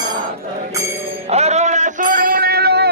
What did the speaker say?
Aruna ಸುರನಲು.